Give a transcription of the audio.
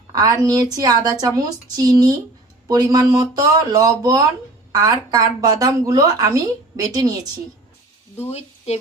আর নিয়েছি আধা চামচ চিনি, পরিমাণ মতো লবণ আর কাঠবাদামগুলো আমি বেটে নিয়েছি। 2।